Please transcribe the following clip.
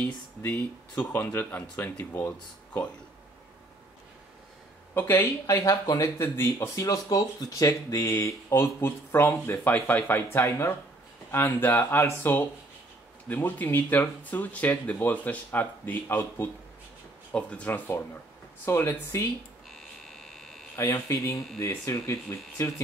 Is the 220 volts coil. Okay, I have connected the oscilloscope to check the output from the 555 timer and also the multimeter to check the voltage at the output of the transformer. So let's see. I am feeding the circuit with 30